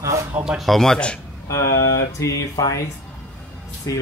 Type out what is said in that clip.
How much? How much? 350.